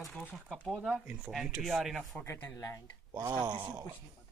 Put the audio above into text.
दोज़ख का पौधा। And we are in a forgotten land. Wow.